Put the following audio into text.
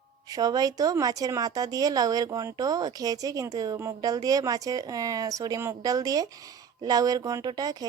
সবাই তো মাছের মাথা দিয়ে লাউয়ের ঘন্ট খেয়েছে, কিন্তু মুগ ডাল দিয়ে মুগ ডাল দিয়ে লাউয়ের ঘন্টটা খেয়ে।